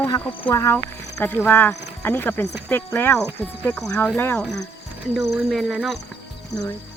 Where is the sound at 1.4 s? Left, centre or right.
Left.